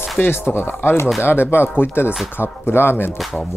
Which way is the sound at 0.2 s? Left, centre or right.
Left.